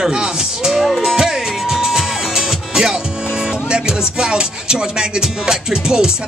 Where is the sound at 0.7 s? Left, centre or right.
Centre.